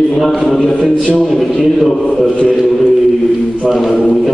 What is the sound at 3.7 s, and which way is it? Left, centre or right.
Speech, centre.